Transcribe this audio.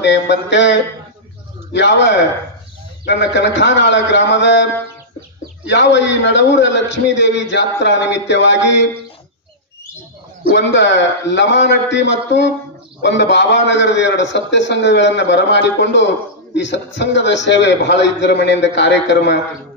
ಎಂಬಂತೆ ಯಾವ ನನ್ನ ಕನಕಾನಾಳ ಗ್ರಾಮದ ಯಾವ ಈ ನಡವೂರ ಲಕ್ಷ್ಮೀದೇವಿ ಜಾತ್ರಾ ನಿಮಿತ್ತವಾಗಿ ಒಂದ ಲಮಾನಟ್ಟಿ ಮತ್ತು ಒಂದು ಬಾಬಾನಗರದ ಎರಡು ಸತ್ಯಸಂಘಗಳನ್ನು ಬರಮಾಡಿಕೊಂಡು ಈ ಸತ್ಸಂಗದ ಸೇವೆ ಬಹಳ ವಿಜೃಂಭಣೆಯಿಂದ ಕಾರ್ಯಕ್ರಮ.